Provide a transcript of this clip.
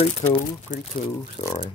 Pretty cool, pretty cool. Sorry.